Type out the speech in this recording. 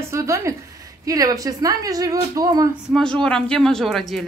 Свой домик. Филя вообще с нами живет дома, с мажором. Где мажора дели?